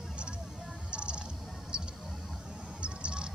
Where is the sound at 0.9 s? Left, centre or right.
Right.